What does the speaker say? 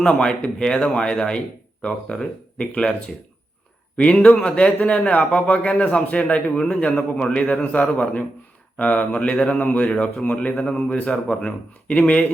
പൂർണ്ണമായിട്ട് ഭേദമായതായി doctor declare ചെയ്തു. വീണ്ടും അദ്ദേഹത്തിന് തന്നെ അപ്പാപ്പാക്ക് തന്നെ സംശയം ഉണ്ടായിട്ട് വീണ്ടും ചെന്നപ്പോൾ മുരളീധരൻ സാറ് പറഞ്ഞു, മുരളീധരൻ നമ്പൂതിരി, ഡോക്ടർ മുരളീധരൻ നമ്പൂതിരി സാർ പറഞ്ഞു, ഇനി